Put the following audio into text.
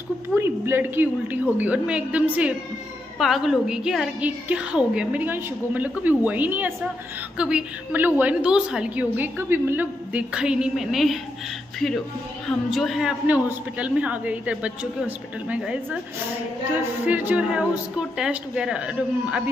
उसको पूरी ब्लड की उल्टी हो गई और मैं एकदम से पागल हो गई कि यार ये क्या हो गया मेरी अंशु को, मतलब कभी हुआ ही नहीं ऐसा, कभी मतलब हुआ ही नहीं, 2 साल की हो गई, कभी मतलब देखा ही नहीं मैंने। फिर हम जो है अपने हॉस्पिटल में आ गए, इधर बच्चों के हॉस्पिटल में गए। तो फिर जो है उसको टेस्ट वगैरह अभी।